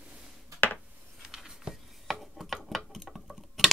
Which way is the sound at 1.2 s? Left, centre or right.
Centre.